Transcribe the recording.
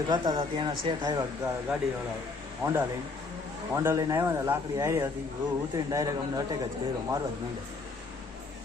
કરતા હતા ત્યાંના શેઠ આવ્યા ગાડીવાળા હોન્ડા લઈને આવ્યા ને લાકડી હારે હતી, ઉતરીને ડાયરેક્ટ અમને અટેક જ કર્યો, મારવા જ માંડ્યા.